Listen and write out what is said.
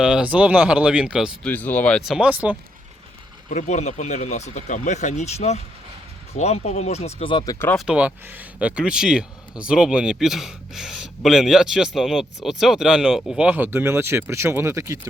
Заливна горловинка, тобто заливається масло. Приборна панель у нас така механічна, клампова, можна сказати, крафтова. Ключі зроблені під. Блін, я чесно, ну оце от реально увага до мелочей. Причому вони такі.